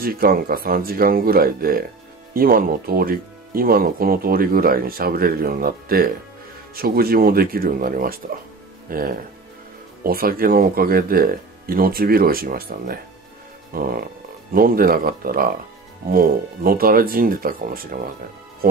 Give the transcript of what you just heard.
時間か3時間ぐらいで、今のこの通りぐらいに喋れるようになって、食事もできるようになりました。お酒のおかげで命拾いしましたね。うん。飲んでなかったら、もうのたれ死んでたかもしれません。